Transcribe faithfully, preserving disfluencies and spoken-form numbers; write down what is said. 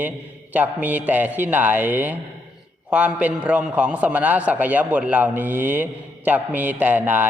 จักมีแต่ที่ไหน ความเป็นพรหมของสมณะสักยบุตรเหล่านี้จักมีแต่ไหน